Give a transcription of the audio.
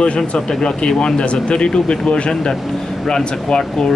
Versions of Tegra K1, there's a 32-bit version that runs a quad-core